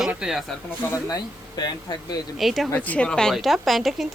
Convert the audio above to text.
কালারটাই আছে, আর কোনো কালার নাই। প্যান্ট থাকবে, এই যে ম্যাচিং এইটা হচ্ছে করা হোয়াইট। প্যান্টটা কিন্তু।